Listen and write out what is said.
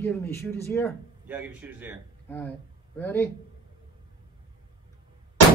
Giving me shoot his ear? Yeah, I'll give you shooter's ear. All right, ready?